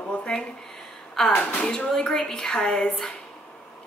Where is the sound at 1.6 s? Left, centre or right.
Centre.